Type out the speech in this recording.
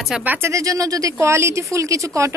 আচ্ছা, বাচ্চাদের জন্য যদি কোয়ালিটি ফুল কিছু কটন।